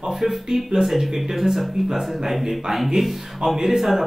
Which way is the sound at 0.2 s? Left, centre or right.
Centre.